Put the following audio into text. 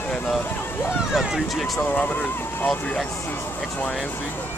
And a 3G accelerometer, all three axes, X, Y, and Z.